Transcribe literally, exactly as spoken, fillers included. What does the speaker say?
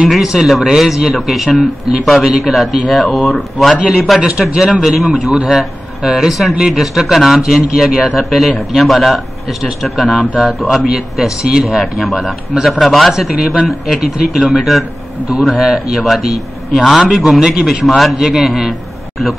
Greenery से लबरेज ये लोकेशन लीपा वैली कहलाती है और वादी लीपा डिस्ट्रिक्ट झेलम वैली में मौजूद है। रिसेंटली डिस्ट्रिक्ट का नाम चेंज किया गया था, पहले हटियां बाला इस डिस्ट्रिक्ट का नाम था, तो अब ये तहसील है हटियां बाला। मुजफ्फराबाद से तकरीबन तिरासी किलोमीटर दूर है ये वादी। यहाँ भी घूमने की बेशुमार जगह हैं।